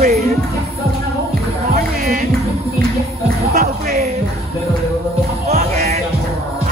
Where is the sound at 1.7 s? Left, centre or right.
Right.